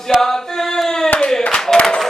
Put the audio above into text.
Взяти.